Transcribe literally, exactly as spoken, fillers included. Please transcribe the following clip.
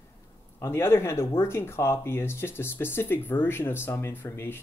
On the other hand, a working copy is just a specific version of some information.